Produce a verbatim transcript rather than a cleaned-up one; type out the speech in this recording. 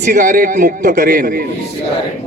Cigarette मुक्त करेन.